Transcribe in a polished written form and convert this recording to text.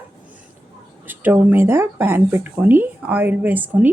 Stove మీద pan పెట్టుకొని oil వేసుకొని.